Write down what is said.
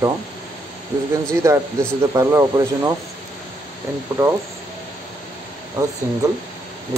You can see that this is the parallel operation of input of a single.